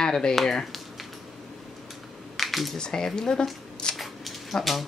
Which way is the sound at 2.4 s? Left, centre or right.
Centre.